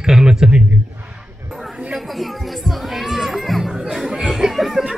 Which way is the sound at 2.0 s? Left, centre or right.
Centre.